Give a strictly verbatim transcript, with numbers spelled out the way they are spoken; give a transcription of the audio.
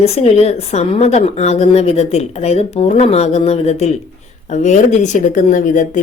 മനസ്സിനൊരു സമ്മതം ആകുന്ന വിധത്തിൽ, അതായത് പൂർണ്ണമാകുന്ന വിധത്തിൽ, വേർതിരിച്ചെടുക്കുന്ന വിധത്തിൽ.